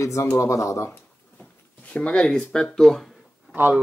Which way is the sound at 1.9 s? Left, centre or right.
Left.